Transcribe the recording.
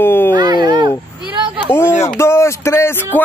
1, 2, 3, 4.